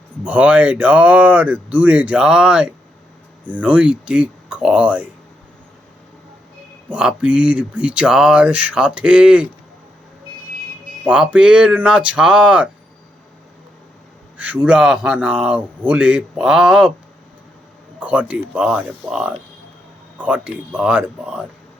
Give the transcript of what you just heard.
ভয় ডর দূরে যায়, নৈতিক ক্ষয়। পাপীর বিচার সাথে পাপের না ছাড়, সুরাহা না হলে পাপ ঘটে বারবার, ঘটে বারবার।